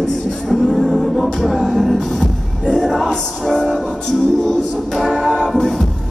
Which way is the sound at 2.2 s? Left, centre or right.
Centre.